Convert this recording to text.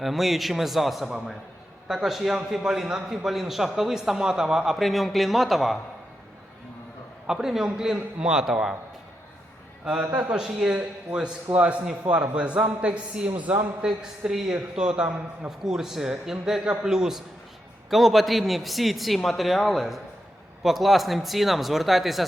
Миючими засобами. Також є амфіболін. Амфіболін шовковиста матова, а преміум клін матова? А преміум клін матова. Також є ось класні фарби Zamtex 7, Zamtex 3, хто там в курсі, Indeca Plus. Кому потрібні всі ці матеріали по класним цінам, звертайтеся.